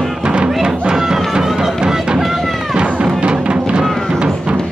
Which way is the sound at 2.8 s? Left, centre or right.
Right.